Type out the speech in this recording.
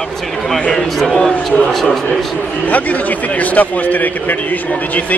Opportunity to come out here and still hold up the championship for us. How good did you think your stuff was today compared to usual? Did you think